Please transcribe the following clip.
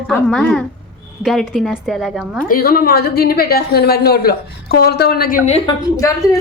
అమ్మా, గరిటె తినేస్తే ఎలాగమ్మా? ఇదిగో మా మాధు గిన్నె పెట్టేస్తున్నాను మరి నోట్లో, కూరతో ఉన్న గిన్నె గరిటె.